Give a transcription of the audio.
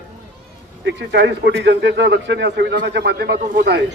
140 कोटी जनतेचं रक्षण या संविधानाच्या माध्यमातून होत आहे.